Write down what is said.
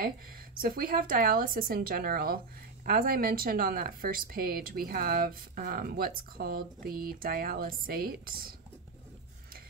So if we have dialysis in general, as I mentioned on that first page, we have what's called the dialysate.